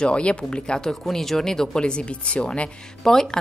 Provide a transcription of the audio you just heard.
Gioia, pubblicato alcuni giorni dopo l'esibizione. Poi